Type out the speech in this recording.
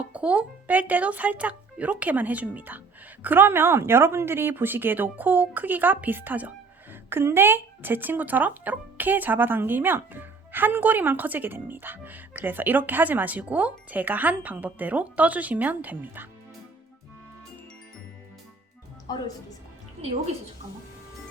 넣고 뺄 때도 살짝 이렇게만 해줍니다. 그러면 여러분들이 보시기에도 코 크기가 비슷하죠? 근데 제 친구처럼 이렇게 잡아당기면 한 고리만 커지게 됩니다. 그래서 이렇게 하지 마시고 제가 한 방법대로 떠주시면 됩니다. 어려울 수도 있을 것 같아. 근데 여기 있어, 잠깐만.